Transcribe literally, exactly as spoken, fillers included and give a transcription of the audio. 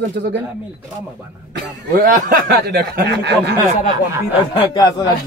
Mchezo gani? Ah, mimi drama bana. Drama. Mimi nilikuwa mzuri sana kwa mpira. Kaa sana.